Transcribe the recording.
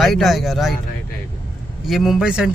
Right आएगा, right. Right आएगा। ये मुंबई सेंट्रल।